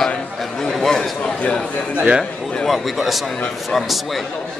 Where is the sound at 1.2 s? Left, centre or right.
Left.